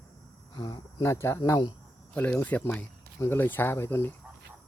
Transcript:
น่าจะเน่าก็เลยต้องเสียบใหม่ มันก็เลยช้าไปต้นนี้